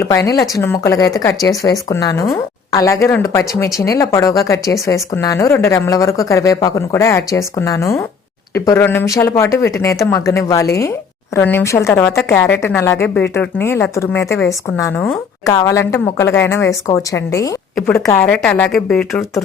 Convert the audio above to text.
పైన ఇలా చిన్న ముక్కలుగా అయితే కట్ చేసి వేసుకున్నాను. అలాగే 2 పచ్చిమిర్చిని ఇలా పొడవుగా కట్ చేసి వేసుకున్నాను. 2 రెమ్మల వరకు కరివేపాకును కూడా యాడ్ చేసుకున్నాను. ఇప్పుడు 2 నిమిషాల పాటు వీటిని అయితే మగ్గనివ్వాలి. 2 నిమిషాల తర్వాత క్యారెట్ అలాగే బీట్రూట్ని ఇలా తురిమి అయితే వేసుకున్నాను. కావాలంటే ముక్కలుగా అయినా వేసుకోవచ్చండి. ఇప్పుడు క్యారెట్ అలాగే బీట్రూట్.